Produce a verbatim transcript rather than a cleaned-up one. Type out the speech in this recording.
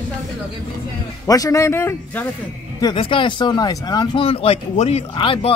What's your name, dude? Jonathan. Dude, this guy is so nice. And I just want to, like, what do you, I bought.